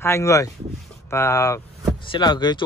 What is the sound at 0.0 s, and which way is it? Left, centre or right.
Speech, centre.